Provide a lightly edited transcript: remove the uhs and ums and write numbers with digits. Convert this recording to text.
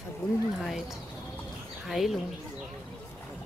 Verbundenheit, Heilung.